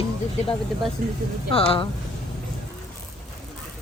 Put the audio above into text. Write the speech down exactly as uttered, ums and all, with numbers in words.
Di ba, di ba sunod-sunod yan? Oo.